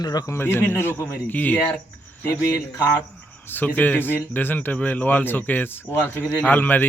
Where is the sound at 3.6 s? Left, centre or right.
Left.